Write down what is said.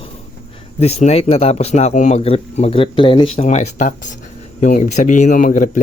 This night natapos na akong mag-replenish ng mga stocks. Yung ibig sabihin ng mag-replenish.